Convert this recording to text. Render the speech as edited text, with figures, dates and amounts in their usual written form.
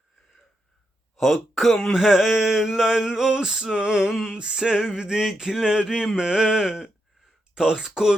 Hakkım helal olsun sevdiklerime. Taht.